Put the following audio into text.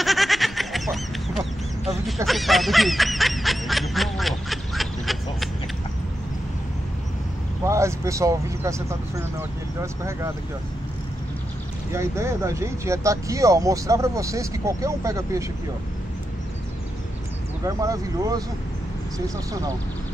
Opa, a vídeo cacetada aqui. Quase, pessoal, o vídeo cacetado do Fernandão aqui, ele deu uma escorregada aqui, ó. E a ideia da gente é tá aqui, ó, mostrar pra vocês que qualquer um pega peixe aqui, ó. Um lugar maravilhoso, sensacional.